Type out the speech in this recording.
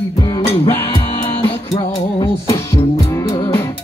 Right across the shoulder.